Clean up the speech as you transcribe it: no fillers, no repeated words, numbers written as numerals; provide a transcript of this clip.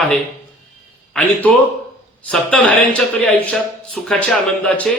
आहे आणि तो सत्ताधाऱ्यांच्या तरी आयुष्यात सुखाचे, आनंदाचे.